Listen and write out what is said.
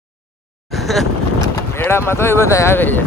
મેળામાં તોય બધા આવે છે.